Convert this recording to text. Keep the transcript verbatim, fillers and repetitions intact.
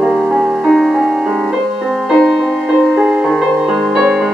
(no speech)